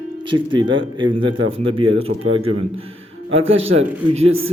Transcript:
Çıktıyla evinizin etrafında bir yere toprağa gömün. Arkadaşlar, ücretsiz.